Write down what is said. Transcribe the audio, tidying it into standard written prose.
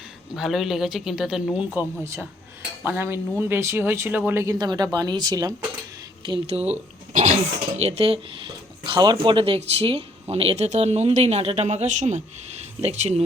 ভালোই লেগেছে, কিন্তু এতে নুন কম হয়েছে। মানে আমি নুন বেশি হয়েছিল বলে কিন্তু আমি এটা বানিয়েছিলাম, কিন্তু এতে খাওয়ার পরে দেখছি, মানে এতে তো আর নুন দিই না আটাটা মাখার সময়, দেখছি নুন।